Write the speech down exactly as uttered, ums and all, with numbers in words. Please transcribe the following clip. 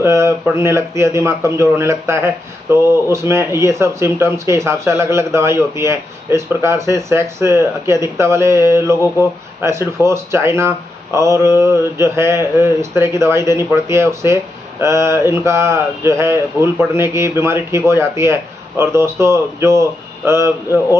पड़ने लगती है, दिमाग कमज़ोर होने लगता है, तो उसमें ये सब सिम्टम्स के हिसाब से अलग अलग दवाई होती है। इस प्रकार से सेक्स की अधिकता वाले लोगों को एसिड फोस, चाइना और जो है इस तरह की दवाई देनी पड़ती है, उससे इनका जो है भूल पड़ने की बीमारी ठीक हो जाती है। और दोस्तों जो।